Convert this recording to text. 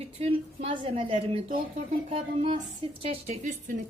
Bütün malzemelerimi doldurdum kabıma. Streçle üstünü